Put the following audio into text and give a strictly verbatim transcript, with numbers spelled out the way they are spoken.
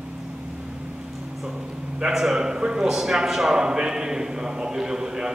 So that's a quick little snapshot on banking, and uh, I'll be able to add.